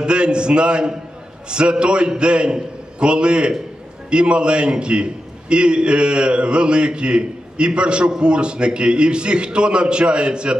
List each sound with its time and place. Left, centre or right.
0.0 s a man's voice: right